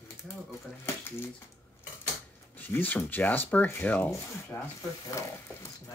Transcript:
Here we go, opening the cheese. Cheese from Jasper Hill. Cheese from Jasper Hill. It's